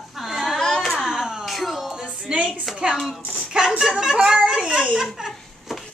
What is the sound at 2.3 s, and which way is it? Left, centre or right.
Speech, right.